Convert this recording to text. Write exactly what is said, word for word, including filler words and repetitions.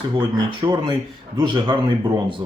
Сьогодні чорний, дуже гарний бронзовий.